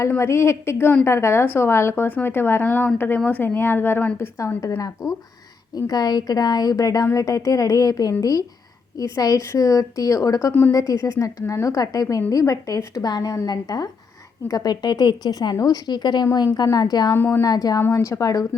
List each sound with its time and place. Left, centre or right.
0.2 s speech: left
4.4 s speech: left
5.7 s a woman's voice: left
16.2 s speech: left
17.2 s speech: left
17.4 s a woman's voice: left
17.9 s a woman's voice: left